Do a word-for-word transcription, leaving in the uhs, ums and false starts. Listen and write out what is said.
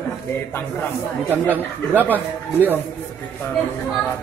Di Tangerang. Di Tangerang. Berapa beli, Om? Sekitar lima ratus.